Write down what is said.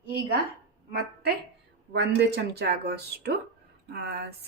ಈಗ ಮತ್ತೆ 1 ಚಮಚ ಆಗುವಷ್ಟು.